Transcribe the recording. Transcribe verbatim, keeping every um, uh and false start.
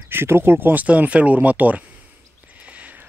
Și trucul constă în felul următor.